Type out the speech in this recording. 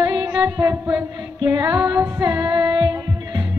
Nơi phố phường kia áo xanh.